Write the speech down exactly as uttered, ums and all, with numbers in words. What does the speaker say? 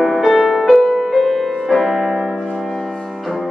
(no speech)